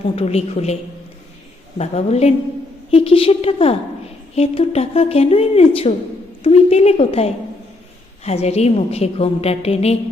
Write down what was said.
পুঁটুলি খুলে। বাবা বললেন, এ কিসের টাকা? এত টাকা কেন এনেছো? তুমি পেলে কোথায়? হাজারি মুখে ঘোমটা টেনে।